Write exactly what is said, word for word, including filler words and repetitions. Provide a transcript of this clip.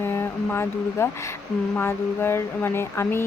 মা দুর্গা, মা দুর্গার মানে আমি।